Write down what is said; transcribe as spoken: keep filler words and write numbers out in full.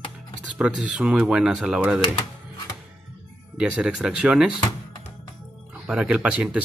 Estas prótesis son muy buenas a la hora de, de hacer extracciones para que el paciente